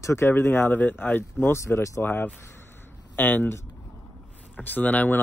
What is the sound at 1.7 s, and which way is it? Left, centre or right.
Speech, left.